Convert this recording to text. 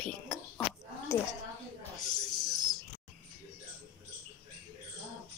Peek of this.